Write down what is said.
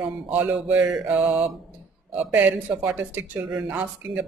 From all over, parents of autistic children asking.